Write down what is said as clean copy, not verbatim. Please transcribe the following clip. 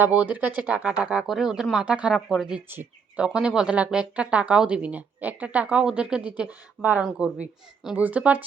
বৌদির কাছে টাকা টাকা করে ওদের মাথা খারাপ করে দিচ্ছি। তখনই বলতে লাগলো, একটা টাকাও দিবি না, একটা টাকাও ওদেরকে দিতে বারণ করবি, বুঝতে পারছিস?